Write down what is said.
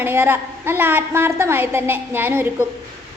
അണിയറ നല്ല ആത്മാർത്ഥമായി തന്നെ ഞാൻ ഒരുക്കും.